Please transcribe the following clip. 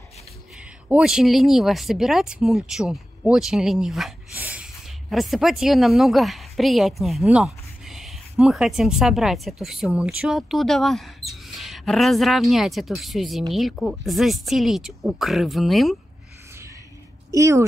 Очень лениво собирать мульчу, очень лениво. Рассыпать ее намного приятнее. Но мы хотим собрать эту всю мульчу оттуда, разровнять эту всю земельку, застелить укрывным и